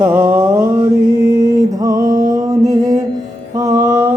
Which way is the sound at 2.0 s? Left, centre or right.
Right.